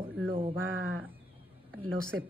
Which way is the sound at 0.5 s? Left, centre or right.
Right.